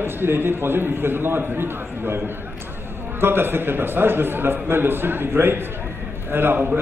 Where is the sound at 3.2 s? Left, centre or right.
Right.